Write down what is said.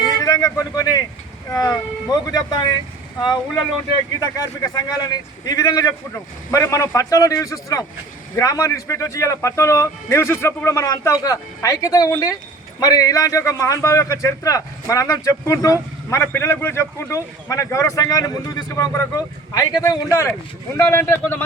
ఈ విధంగా కొన్ని కొన్ని మోకు దెబ్బ అని, ఊళ్ళల్లో ఉండే గీత కార్మిక సంఘాలని ఈ విధంగా చెప్పుకుంటున్నాం. మరి మనం పట్టణంలో నివసిస్తున్నాం, గ్రామాన్ని విడిచిపెట్టి వచ్చి ఇలా పట్టణంలో నివసిస్తున్నప్పుడు కూడా మనం అంతా ఒక ఐక్యతగా ఉండి మరి ఇలాంటి ఒక మహానుభావ యొక్క చరిత్ర మనందరం చెప్పుకుంటూ, మన పిల్లలకు కూడా చెప్పుకుంటూ, మన గౌరవ సంఘాన్ని ముందుకు తీసుకోవడం కొరకు ఐక్యతగా ఉండాలి. ఉండాలంటే కొంతమంది.